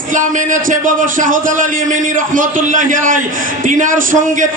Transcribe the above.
ইসলাম এনেছে বাবা শাহজালাল ইয়েমেনি রহমতুল্লাহ আলাইহি, তিনার সঙ্গে।